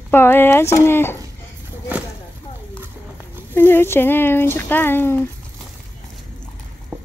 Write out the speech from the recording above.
Bỏ ở trên này. Nó trên này mình chắc ta.